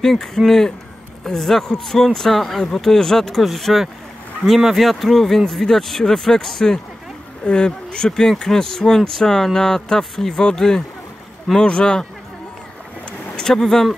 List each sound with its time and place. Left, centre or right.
0.0 s speech: centre
13.4 s speech: centre